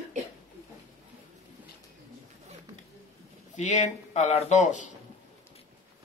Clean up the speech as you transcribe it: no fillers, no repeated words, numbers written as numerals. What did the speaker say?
100 a las 2.